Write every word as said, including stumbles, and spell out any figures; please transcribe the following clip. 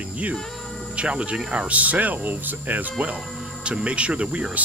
You, we're challenging ourselves as well to make sure that we are